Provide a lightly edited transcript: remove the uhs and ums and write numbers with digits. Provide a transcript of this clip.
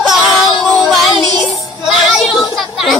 Pang umalis. Tayo sa.